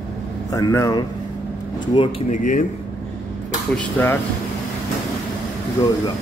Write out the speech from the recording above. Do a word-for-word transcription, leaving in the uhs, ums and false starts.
And now it's working again. For push start, goes up.